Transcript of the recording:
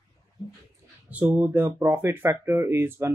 So the profit factor is 1.